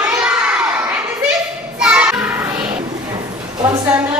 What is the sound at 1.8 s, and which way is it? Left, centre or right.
Music, centre.